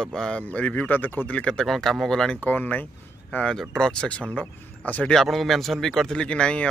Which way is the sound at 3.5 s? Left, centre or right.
Centre.